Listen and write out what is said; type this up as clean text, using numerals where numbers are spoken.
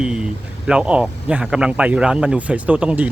เราออกเนี่ยฮะกำลังไปร้านมานูเฟสโตต้องดี